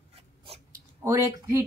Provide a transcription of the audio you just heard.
और 1 फीट।